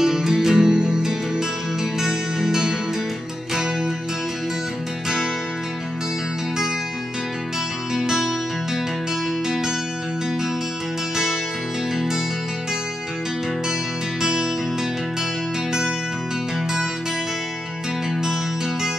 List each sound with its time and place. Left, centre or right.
0.0 s music: centre
7.9 s music: centre
14.2 s music: centre